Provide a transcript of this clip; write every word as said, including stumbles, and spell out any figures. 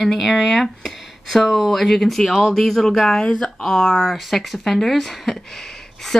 in the area. So as you can see, all these little guys are sex offenders. So.